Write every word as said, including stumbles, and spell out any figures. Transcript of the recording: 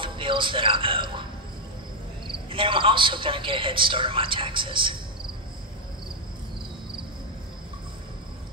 The bills that I owe. And then I'm also gonna get a head start on my taxes.